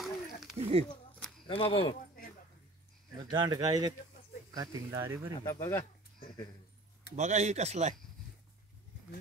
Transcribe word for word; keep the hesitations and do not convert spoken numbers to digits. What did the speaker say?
रमा भाऊ. दांड काय काटिंगला अरे बरे. आता बघा. बघा ही कसला आहे.